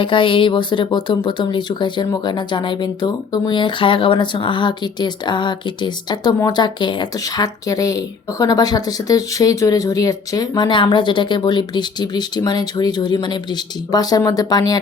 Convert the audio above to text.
একা এই বছরে প্রথম প্রথম লিচু খাইছেন মোক না জানাইবেন তো। তুমি খায়া খাবানোর সঙ্গে আহা কি টেস্ট, আহা কি টেস্ট, এত মজা কে, এত স্বাদ কে রে। তখন আবার সাথে সাথে সেই জোরে ঝরিয়ে যাচ্ছে, মানে আমরা যেটাকে বলি বৃষ্টি, বৃষ্টি মানে ঝড়ি, ঝড়ি মানে বৃষ্টি। বাসার মধ্যে পানি।